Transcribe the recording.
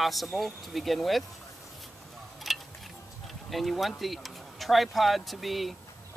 Possible to begin with. And you want the tripod to be